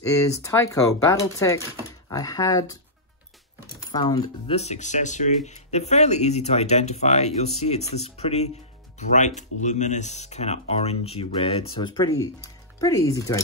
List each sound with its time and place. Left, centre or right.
0.0 s speech: centre
3.9 s speech: centre